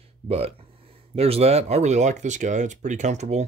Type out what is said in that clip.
But there's that. I really like this guy. It's pretty comfortable.